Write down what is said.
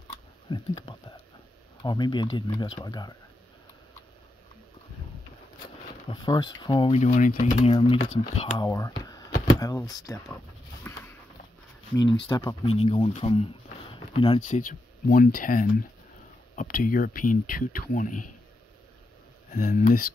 I didn't think about that. Or maybe I did. Maybe that's why I got it. But first, before we do anything here, let me get some power. I have a little step up. Meaning step up, meaning going from United States 110 up to European 220. And then this